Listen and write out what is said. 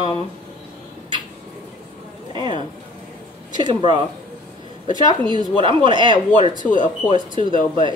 Damn, chicken broth. But y'all can use water. I'm going to add water to it, of course, too, though. But